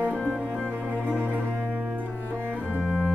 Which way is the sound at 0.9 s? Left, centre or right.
Right.